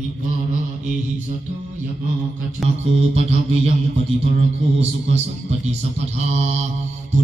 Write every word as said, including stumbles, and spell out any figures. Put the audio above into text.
วาราเอหิสัทธายากัจจโคปทวิยังปฏิภรโคสุขสัมปติสัพพทา